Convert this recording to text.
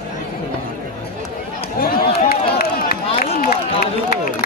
দারুণ বল।